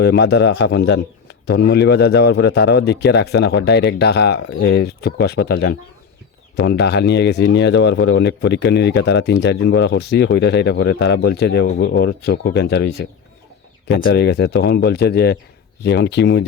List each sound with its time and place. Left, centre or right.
0.0 s speech: left